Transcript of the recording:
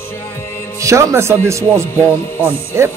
Shell Mercedes was born on April.